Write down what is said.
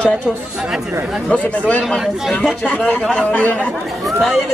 Muchachos. No se me duerman, la noche es larga todavía. Todavía.